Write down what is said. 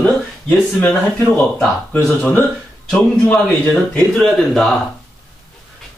예스맨 할 필요가 없다. 그래서 저는 정중하게 이제는 대들어야 된다.